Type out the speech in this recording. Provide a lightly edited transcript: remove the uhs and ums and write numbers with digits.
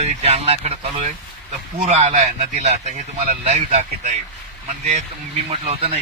जालनाकडे चालू आहे, तर पूर आलाय नदीला, तर हे तुम्हाला लाईव्ह दाखवत आहे. म्हणजे मी म्हटलं होतं ना.